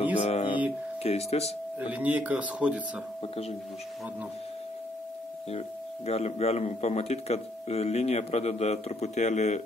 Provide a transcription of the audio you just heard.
Вниз, и keistis. Линейка сходится Покажи немножко. В одну. Ir galim pamatyt, kad linija pradeda truputėlį.